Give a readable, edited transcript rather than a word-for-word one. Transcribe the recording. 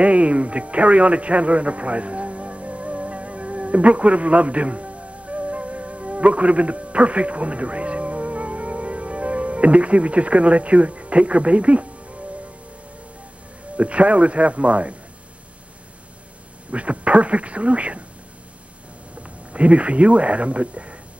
Name to carry on at Chandler Enterprises. And Brooke would have loved him. Brooke would have been the perfect woman to raise him. And Dixie was just going to let you take her baby? The child is half mine. It was the perfect solution. Maybe for you, Adam, but